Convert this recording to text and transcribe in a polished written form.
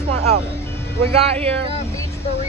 Oh, we got here. Beach burrito.